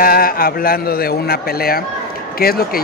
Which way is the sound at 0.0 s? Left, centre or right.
Left.